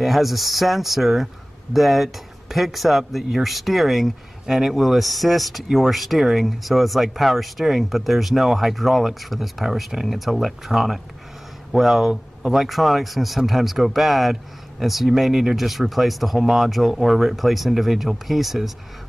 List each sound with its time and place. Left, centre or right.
0.0 s speech: centre